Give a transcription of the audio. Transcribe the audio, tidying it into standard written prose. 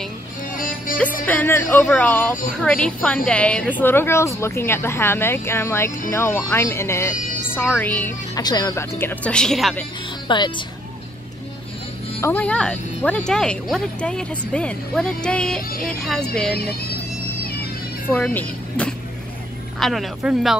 This has been an overall pretty fun day. This little girl is looking at the hammock and I'm like, no, I'm in it. Sorry. Actually, I'm about to get up so she can have it. But oh my god, what a day. What a day it has been. What a day it has been for me. I don't know, for Mel.